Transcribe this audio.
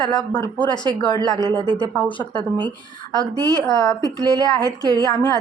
त्याला भरपूर असे गड लागलेले आहेत. इथे पाहू शकता तुम्ही, अगदी पिकलेले आहेत केळी. आम्ही.